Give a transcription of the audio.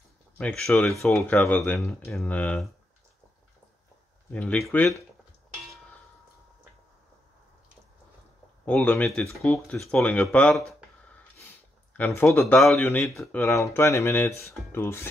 Make sure it's all covered in liquid. All the meat is cooked, it's falling apart. And for the dhal you need around 20 minutes to